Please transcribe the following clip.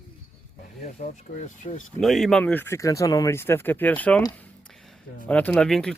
Jest oczko, jest wszystko. No i mamy już przykręconą listewkę pierwszą. Ona tu na winklu.